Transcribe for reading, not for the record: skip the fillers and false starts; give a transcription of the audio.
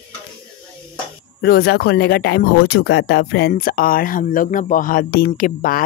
रोज़ा खोलने का टाइम हो चुका था फ्रेंड्स, और हम लोग ना बहुत दिन के बाद।